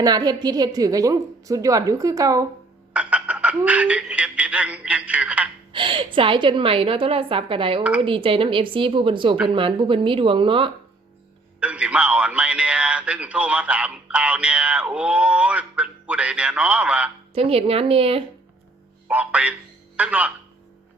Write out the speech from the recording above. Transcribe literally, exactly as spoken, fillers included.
นาดเฮ็ดผิดเฮ็ดถูกก็ยังสุดยอดอยู่คือเก่า เฮ็ดผิดยังยังถือคัก สายจนใหม่เนาะโทรศัพท์ก็ได้โอ้ดีใจนำ FC ผู้เพิ่นโชคเพิ่นหมานผู้เพิ่นมีดวงเนาะ ซึ่งสิมาอ่อนไม่เนี่ยซึ่งโทรมาถามข่าวเนี่ย โอ้ยเป็นผู้ใดเนี่ยเนาะว่า ถึงเฮ็ดงานแหน่ ออกไปข้างนอก